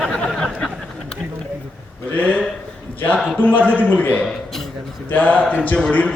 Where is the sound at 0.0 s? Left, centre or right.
Centre.